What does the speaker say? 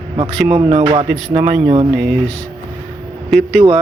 Maximum na wattage naman yun is 50.